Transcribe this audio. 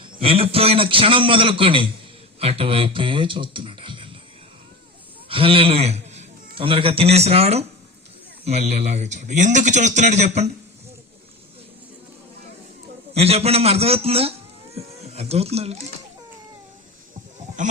వెళ్ళిపోయిన క్షణం మొదలుకొని అటువైపే చూస్తున్నాడు. హల్లెలూయా, హల్లెలూయా. తొందరగా తినేసి రావడం, మళ్ళీ ఎలాగ చూడు. ఎందుకు చూస్తున్నాడు చెప్పండి? మీరు చెప్పండి అమ్మా, అర్థమవుతుందా? అర్థమవుతుందా వాళ్ళకి? అమ్మ?